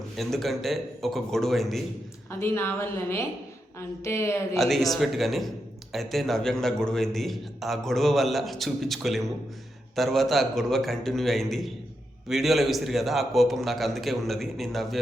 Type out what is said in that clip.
ఎందుకంటే ఒక గొడవ అయింది. అది నా వల్లనే. అంటే అది ఇస్పెట్ కానీ అయితే నవ్యంగా నాకు గొడవ అయింది. ఆ గొడవ వల్ల చూపించుకోలేము. తర్వాత ఆ గొడవ కంటిన్యూ అయింది. వీడియోలో చూసిరు కదా, ఆ కోపం నాకు అందుకే ఉన్నది. నేను నవ్య.